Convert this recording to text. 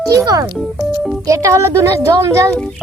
কি কর, এটা হলো দুনিয়ার জঞ্জাল।